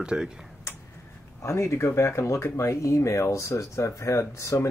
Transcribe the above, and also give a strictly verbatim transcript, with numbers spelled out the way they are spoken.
Take? I need to go back and look at my emails. I've had so many.